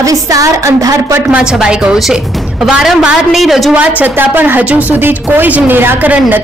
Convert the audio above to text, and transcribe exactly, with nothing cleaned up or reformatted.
વિસ્તાર અંધારપટમાં છવાઈ ગયો છે. વારંવારની રજૂઆત છતાં પણ હજુ સુધી કોઈ જ નિરાકરણ નથી.